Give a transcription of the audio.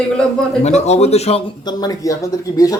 এগুলো বলে। মানে অবৈধ সন্তান মানে কি আপনাদের কি বিয়ে?